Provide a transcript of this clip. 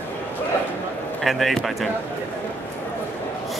And the 8x10.